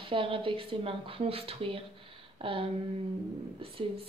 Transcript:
Faire avec ses mains, construire. C'est